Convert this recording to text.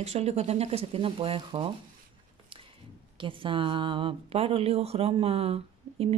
Ανοίξω λίγο εδώ μια κασετίνα που έχω και θα πάρω λίγο χρώμα ή.